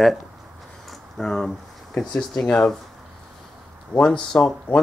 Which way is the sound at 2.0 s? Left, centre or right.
Centre.